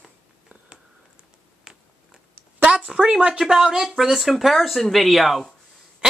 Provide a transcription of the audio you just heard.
That's pretty much about it for this comparison video.